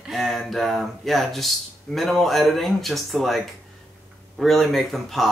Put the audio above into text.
And yeah, just minimal editing just to like really make them pop.